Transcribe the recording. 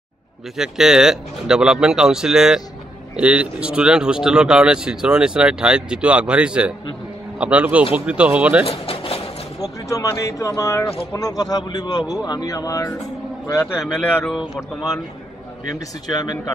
বিশেষকৈ ডেভেলপমেণ্ট কাউন্সিলে এই ষ্টুডেণ্ট হোষ্টেলৰ কাৰণে শিলচৰৰ নিচিনা ঠাইত যিটো আগবাঢ়িছে, আপোনালোকে উপকৃত হ'বনে? উপকৃত মানে এইটো আমাৰ সপোনৰ কথা বুলি ভাবোঁ। আমি আমাৰ প্ৰয়াত MLA আৰু বৰ্তমান BMDC chairman.